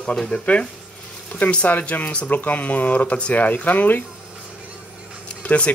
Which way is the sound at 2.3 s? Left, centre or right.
Left.